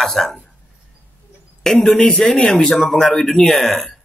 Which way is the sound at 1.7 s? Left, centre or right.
Centre.